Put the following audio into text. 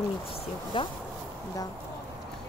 Всех, да? Да.